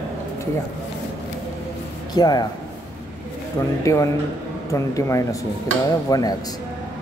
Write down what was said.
ठीक है, क्या आया 21 20 माइनस हुए कितना आया 1x।